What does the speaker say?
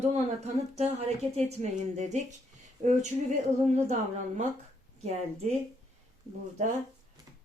Dolana kanıp da hareket etmeyin dedik. Ölçülü ve ılımlı davranmak geldi burada.